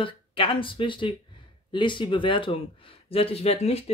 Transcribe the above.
Ganz wichtig, lest die Bewertung. Wie gesagt, ich werde nicht